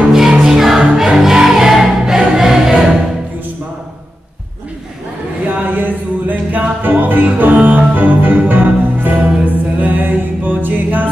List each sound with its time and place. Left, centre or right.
0.5 s music: centre
0.7 s music: centre
1.1 s music: centre
5.4 s music: right